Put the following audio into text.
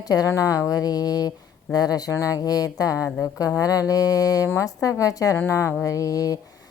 चरणावरी. दर्शन घेता दुःख हरले मस्तक चरणावरी.